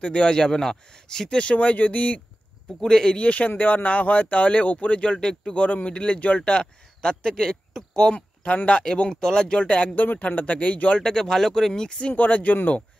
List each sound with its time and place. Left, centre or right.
0.0 s speech: left
1.4 s speech: left
2.8 s speech: centre
3.2 s speech: left; by 5.5 s centre
5.5 s speech: left; by 8.1 s centre
8.1 s speech: left; by 9.6 s centre
9.6 s speech: left
9.9 s speech: left
11.0 s speech: centre
12.1 s speech: left